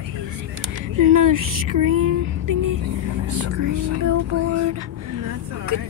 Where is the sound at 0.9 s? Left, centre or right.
Right.